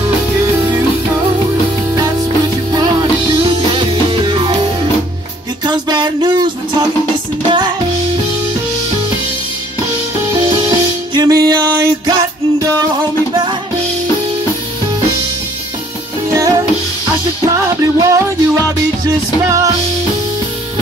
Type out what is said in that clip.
If you know that's what you want to do, yeah. Here comes bad news, we're talking this and that. Give me all you got and don't hold me back. Yeah, I should probably warn you, I'll be just fine.